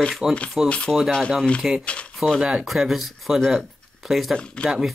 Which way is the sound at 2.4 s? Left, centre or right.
Centre.